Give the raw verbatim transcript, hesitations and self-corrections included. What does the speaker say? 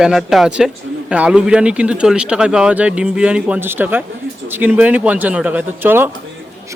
ব্যানারটা আছে। আলু বিরিয়ানি কিন্তু চল্লিশ টাকায় পাওয়া যায়, ডিম বিরিয়ানি পঞ্চাশ টাকায়, চিকেন বিরিয়ানি পঞ্চান্ন টাকায়। তো চলো।